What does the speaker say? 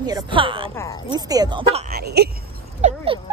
Here to party. We still gonna party.